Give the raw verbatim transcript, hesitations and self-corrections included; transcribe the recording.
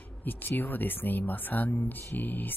一応ですね、今さんじ。